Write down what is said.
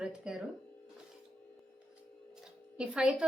బ్రతికారు. ఈ 5,000.